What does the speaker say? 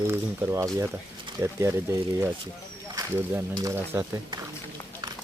Wedding કરવા આવ્યા હતા, તે અત્યારે જઈ રહ્યા છે જોરદાર નજારા સાથે.